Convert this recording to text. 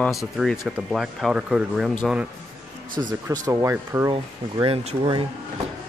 Mazda 3, it's got the black powder coated rims on it. This is the Crystal White Pearl Grand Touring.